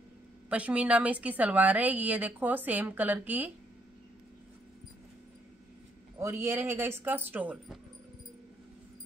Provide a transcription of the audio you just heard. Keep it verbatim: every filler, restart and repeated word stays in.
पश्मीना में इसकी सलवार रहेगी, ये देखो सेम कलर की। और ये रहेगा इसका स्टोल।